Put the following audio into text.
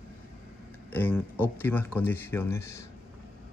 En óptimas condiciones.